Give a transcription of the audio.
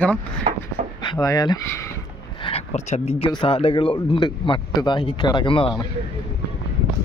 അതായാലും കുറച്ചധികം സാധനങ്ങളുണ്ട് മട്ടുതായി കിടക്കുന്നതാണ്.